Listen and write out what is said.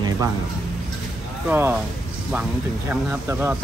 ไงบ้างครับ ก็หวังถึงแชมป์นะครับ แต่ก็